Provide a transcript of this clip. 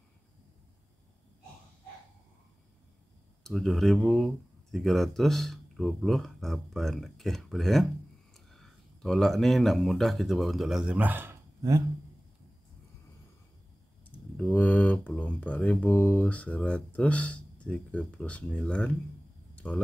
7,328. Okey, boleh ya. Tolak ni nak mudah kita buat untuk lazim lah. Ya. 24,139 tolak.